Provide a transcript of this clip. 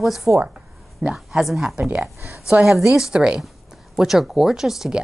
Was 4. No, hasn't happened yet. So I have these three, which are gorgeous together.